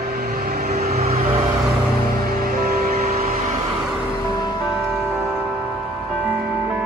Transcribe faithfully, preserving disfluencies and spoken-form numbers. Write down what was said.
(no speech)